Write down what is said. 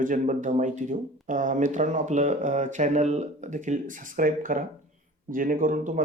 नियोजनबद्ध माहिती देऊ. मित्रांनो, आपलं चॅनल देखील सबस्क्राईब करा, जेणेकरून तुम्हाला.